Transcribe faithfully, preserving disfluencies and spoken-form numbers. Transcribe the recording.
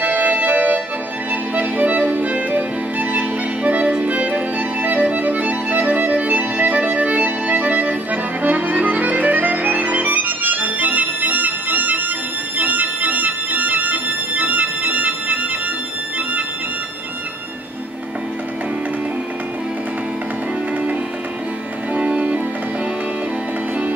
(no speech)